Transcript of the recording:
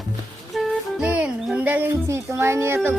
নিন হুন্ডা কিনছি, তোমায় নিয়ে তো।